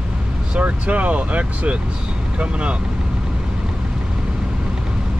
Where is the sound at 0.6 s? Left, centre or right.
Right.